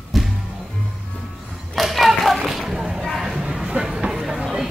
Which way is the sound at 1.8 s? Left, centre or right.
Centre.